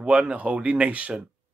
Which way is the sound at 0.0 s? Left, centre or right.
Right.